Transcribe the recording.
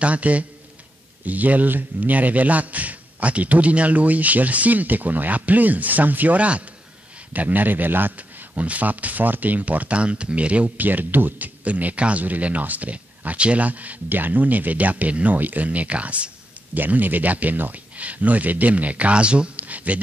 El ne-a revelat atitudinea lui și el simte cu noi, a plâns, s-a înfiorat, dar ne-a revelat un fapt foarte important, mereu pierdut în necazurile noastre, acela de a nu ne vedea pe noi în necaz, de a nu ne vedea pe noi. Noi vedem necazul, vedem